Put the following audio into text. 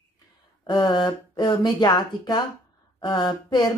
mediatica per